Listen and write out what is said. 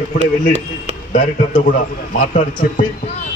ఇప్పుడే వెళ్ళి డైరెక్టర్తో కూడా మాట్లాడి చెప్పి.